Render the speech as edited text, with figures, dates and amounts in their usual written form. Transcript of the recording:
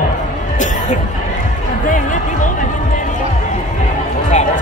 Dê nhá, tí bố.